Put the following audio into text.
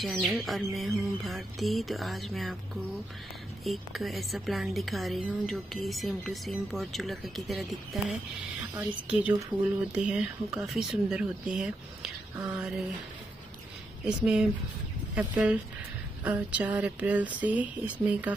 Channel और मैं हूं भारती। तो आज मैं आपको एक ऐसा प्लांट दिखा रही हूं जो कि same to same Portulaca की तरह दिखता है और इसके जो फूल होते हैं वो काफ़ी सुंदर होते हैं। और इसमें 4 अप्रैल से इसमें काफ़ी।